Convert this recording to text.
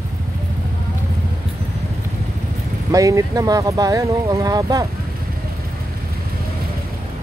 Mainit na mga kabayan, oh, ang haba.